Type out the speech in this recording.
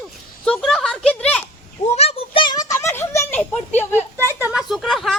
છોકરો હરખી જ રે. ઓવે બુપતા, એવો તમને સમજણ નહીં પડતી હવે. બુપતા, તમારા છોકરા.